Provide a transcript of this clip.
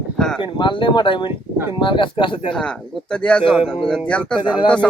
ते माल लय मोठा आहे म्हणे, ते माल कसं कसं त्याला हा, गुत्ता द्यायचा होता. तर मग गुत्ता दिला. द्यायला झालं.